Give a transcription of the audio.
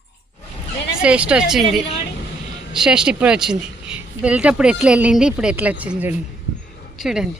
శ్రేష్ఠ వచ్చింది, శ్రేష్ఠ ఇప్పుడు వచ్చింది. వెళ్ళేటప్పుడు ఎట్లా వెళ్ళింది, ఇప్పుడు ఎట్లా వచ్చింది చూడండి. చూడండి.